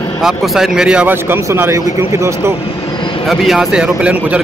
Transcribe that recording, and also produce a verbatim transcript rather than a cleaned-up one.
आपको शायद मेरी आवाज़ कम सुना रही होगी क्योंकि दोस्तों अभी यहाँ से एरोप्लेन गुजर।